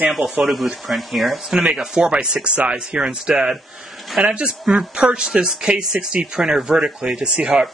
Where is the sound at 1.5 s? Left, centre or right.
Right.